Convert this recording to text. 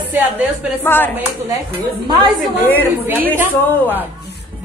A Deus por esse momento, né? Mais um ano de vida. Abençoa.